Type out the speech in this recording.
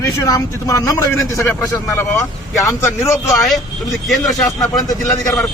विषयी आमची तुम्हाला नम्र विनंती सगळ्या प्रशासनाला बाबा, की आमचा निरोप जो आहे तुम्ही ते केंद्र शासनापर्यंत, जिल्हाधिकारी.